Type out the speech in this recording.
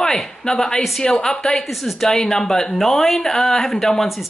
Hi, another ACL update. This is day number 9. I haven't done one since